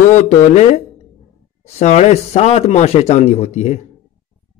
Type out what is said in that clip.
2 तोले 7.5 माशे चांदी होती है।